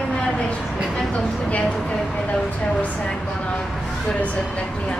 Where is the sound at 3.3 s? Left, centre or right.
Left.